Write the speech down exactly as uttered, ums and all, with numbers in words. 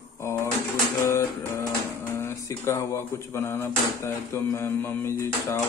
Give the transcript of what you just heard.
और उधर सिका हुआ कुछ बनाना पड़ता है, तो मैं मम्मी जी चावल।